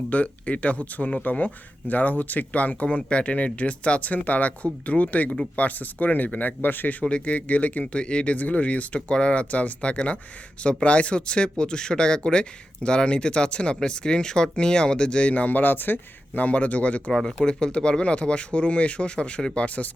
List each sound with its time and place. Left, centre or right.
0.1 s speech: left
7.3 s speech: left
9.0 s speech: left
16.4 s speech: left
17.1 s speech: centre
19.6 s speech: left